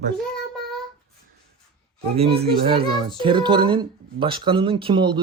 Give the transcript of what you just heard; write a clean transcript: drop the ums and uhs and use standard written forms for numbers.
Bak. Güzel ama. Dediğimiz gibi her zaman Territory'nin başkanının kim olduğu.